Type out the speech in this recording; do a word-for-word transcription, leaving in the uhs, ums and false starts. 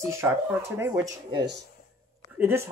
C sharp chord today, which is, it is.